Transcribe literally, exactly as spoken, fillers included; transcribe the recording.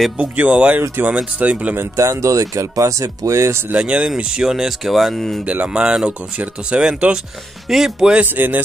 P U B G Mobile últimamente está implementando de que al pase pues le añaden misiones que van de la mano con ciertos eventos. Y pues en